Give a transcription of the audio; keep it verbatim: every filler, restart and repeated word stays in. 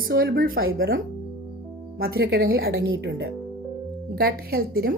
Soluble ഫൈബറും മധുരക്കിഴങ്ങിൽ അടങ്ങിയിട്ടുണ്ട്. Gut ഹെൽത്തിനും.